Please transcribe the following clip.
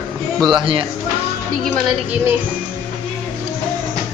Belahnya. Di gimana, di gini?